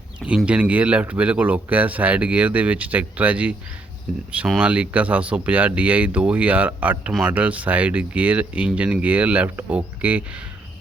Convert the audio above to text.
Engine gear lift بالکل okay ہے۔ Side gear دے وچ ٹریکٹر ہے جی۔ Sonalika 750 DI 2008 model، side gear, engine gear lift okay.